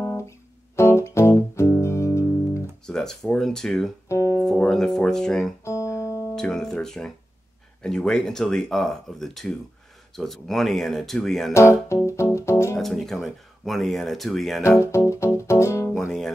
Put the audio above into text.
So that's 4 and 2, 4 in the fourth string, 2 in the third string. And you wait until the of the 2. So it's 1 E and a 2 E and a. That's when you come in. 1 E and a 2 E and a. 1 E and